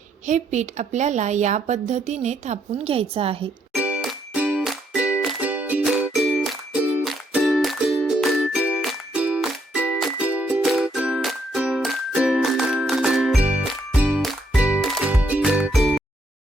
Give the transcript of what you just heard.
हे पीठ आपल्याला या पद्धतीने थापून घ्यायचं आहे.